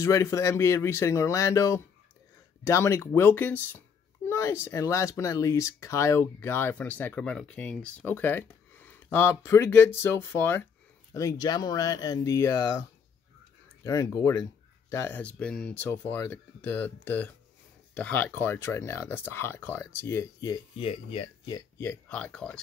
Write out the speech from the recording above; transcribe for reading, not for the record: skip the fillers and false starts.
Ready for the NBA resetting Orlando. Dominique Wilkins. Nice. And last but not least, Kyle Guy from the Sacramento Kings. Okay. Pretty good so far. I think Ja Morant and the Aaron Gordon. That has been so far the hot cards right now. That's the hot cards. Yeah. Hot cards.